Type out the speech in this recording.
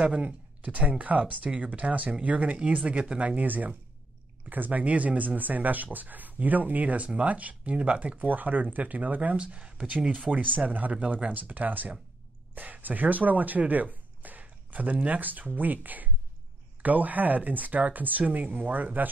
7 to 10 cups to get your potassium, you're going to easily get the magnesium because magnesium is in the same vegetables. You don't need as much. You need about, I think, 450 milligrams, but you need 4,700 milligrams of potassium. So here's what I want you to do. For the next week, go ahead and start consuming more vegetables.